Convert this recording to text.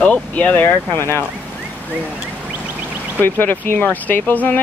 Oh, yeah, they are coming out. Yeah. Can we put a few more staples in there?